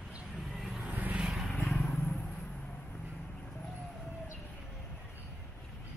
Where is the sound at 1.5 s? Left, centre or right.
Left.